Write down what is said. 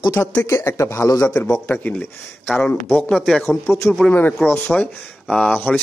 কোথার থেকে একটা ভালো জাতের বকনা কিনলে, কারণ বকনাতে এখন প্রচুর পরিমাণে ক্রস হয়।